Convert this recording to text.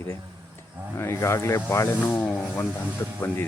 ಇದೆ. ಈಗಾಗಲೇ ಬಾಳೆನೂ ಒಂದು ಹಂತಕ್ಕೆ ಬಂದಿದೆ.